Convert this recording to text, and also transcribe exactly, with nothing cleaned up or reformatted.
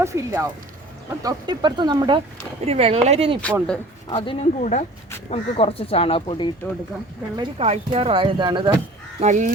ഫില്ലാവും. അപ്പം തൊട്ടിപ്പുറത്ത് നമ്മുടെ ഒരു വെള്ളരി നിപ്പുണ്ട്, അതിനും കൂടെ നമുക്ക് കുറച്ച് ചാണകപ്പൊടി ഇട്ട് കൊടുക്കാം. വെള്ളരി കായ്ക്കാറായതാണ്. ഇത് നല്ല.